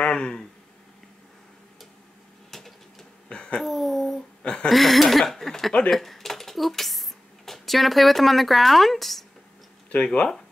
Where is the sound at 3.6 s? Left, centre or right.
Centre.